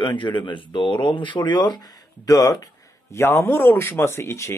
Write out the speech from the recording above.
Öncülümüz doğru olmuş oluyor. 4. Yağmur oluşması için.